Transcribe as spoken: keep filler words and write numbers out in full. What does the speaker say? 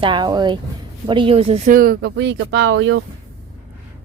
สาวเอ้ยบ่ได้อยู่ซื่อๆกระปี้กระเป๋าอยู่